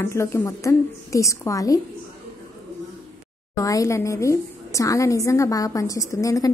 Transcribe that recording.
దాంట్లోకి మొత్తం తీసుకోవాలి. ఆయిల్ అనేది చాలా నిజంగా బాగా పనిచేస్తుంది. ఎందుకంటే.